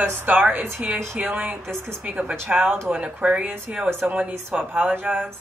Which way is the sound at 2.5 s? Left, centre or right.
Centre.